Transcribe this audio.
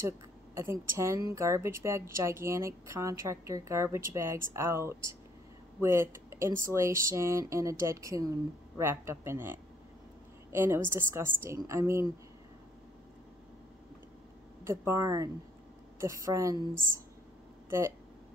Took, I think, 10 garbage bags, gigantic contractor garbage bags out with insulation and a dead coon wrapped up in it. And it was disgusting. I mean, the barn, the friends that